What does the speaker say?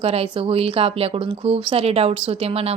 करायचं, होईल का आपल्याकडून, खूप सारे डाऊट्स होते मनामध्ये.